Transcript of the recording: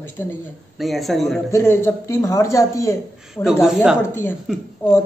समझते नहीं है। नहीं, ऐसा नहीं। और फिर जब टीम हार जाती है उन्हें तो गालियाँ पड़ती हैं और।